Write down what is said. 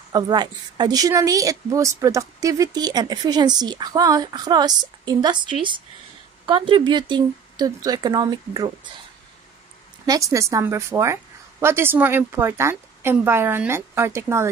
of life. Additionally, it boosts productivity and efficiency across industries, contributing to economic growth. Next is number 4. What is more important, environment or technology?